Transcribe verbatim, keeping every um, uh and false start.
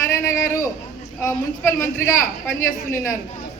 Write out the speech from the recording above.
నారాయణ గారు ఆ, మున్సిపల్ మంత్రిగా పనిచేస్తున్నారు.